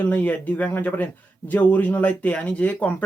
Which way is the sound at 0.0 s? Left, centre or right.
Centre.